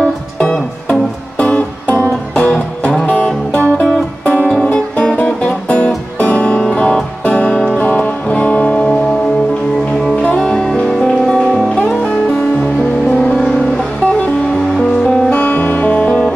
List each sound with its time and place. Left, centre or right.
0.4 s music: left
4.6 s music: left
10.1 s music: left
10.4 s music: centre
15.2 s music: left
15.5 s music: left